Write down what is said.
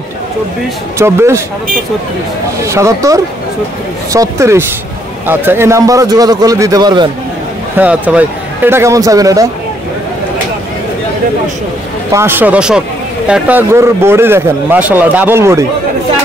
24 24 77 36। আচ্ছা, এই নাম্বারে যোগাযোগ করলে দিতে পারবেন। হ্যাঁ, আচ্ছা ভাই, এটা কেমন চাবেন? এটা 500। দর্শক, একটা গরুর বডি দেখেন, মাশাআল্লাহ, ডাবল বডি।